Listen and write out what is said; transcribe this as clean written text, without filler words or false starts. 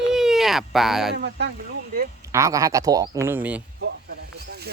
ย ป่า มาตั้งอยู่ลุ่มเด้ อ้าว ก็หากระโถออกนึงนี่